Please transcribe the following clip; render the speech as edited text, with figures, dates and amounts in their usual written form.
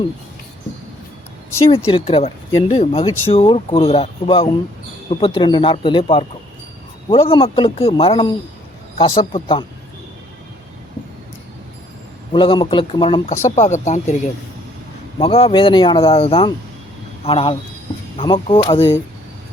ஜீவித்திருக்கிறவர் என்று மகிழ்ச்சியோடு கூறுகிறார். உபாகமம் 32:40 பார்க்கிறோம். உலக மக்களுக்கு மரணம் கசப்புத்தான். உலக மக்களுக்கு மரணம் கசப்பாகத்தான் தெரிகிறது, மகா வேதனையானதாக தான். ஆனால் நமக்கோ அது